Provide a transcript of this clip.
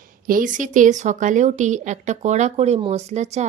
এই শীতে সকালে উঠি একটা কড়া করে মশলা চা।